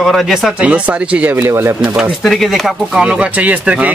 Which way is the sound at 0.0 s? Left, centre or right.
Centre.